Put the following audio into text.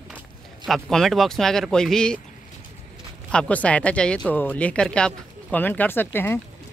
तो आप comment box में अगर कोई भी आपको सहायता चाहिए तो लिख करके आप कमेंट कर सकते हैं।